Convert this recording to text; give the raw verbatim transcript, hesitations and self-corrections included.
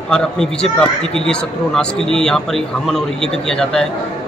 और अपनी विजय प्राप्ति के लिए, शत्रु नाश के लिए यहाँ पर हवन और यज्ञ किया जाता है।